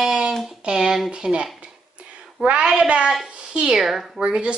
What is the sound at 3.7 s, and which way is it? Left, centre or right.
Speech, centre.